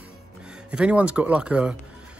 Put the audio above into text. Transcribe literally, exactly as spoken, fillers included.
If anyone's got like a